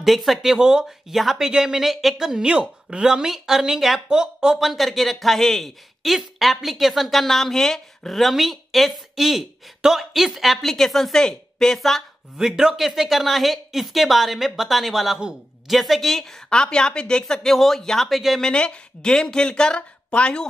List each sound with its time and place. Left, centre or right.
0.0 s a man's voice: centre
12.4 s a man's voice: centre
16.4 s speech: centre
18.4 s speech: centre